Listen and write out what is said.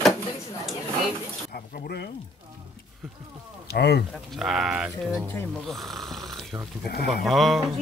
다 볶아버려요. 아유. 자, 천천히 먹어. 기가 막힌 볶음밥. 아.